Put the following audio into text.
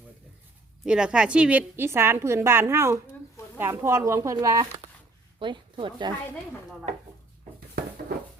นี่แหละค่ะ ชีวิตอีสานพื้นบ้านเฮา ตามพ่อหลวงเพิ่นว่า โอ้ย โทษจ้ะ ไปได้หันเราล่ะ